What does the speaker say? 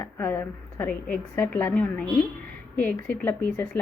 Sorry eggs అట్లానే ఉన్నాయి. ఈ ఎగ్స్ ఇట్లా పీసెస్.